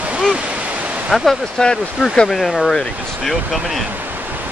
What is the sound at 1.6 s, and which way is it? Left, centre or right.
Speech, centre.